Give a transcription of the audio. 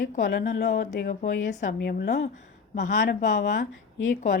కొలనులో దిగబోయే సమయంలో, మహానుభావ, ఈ కొలను.